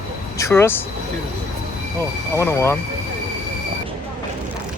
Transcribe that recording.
Churros? Oh, I want one.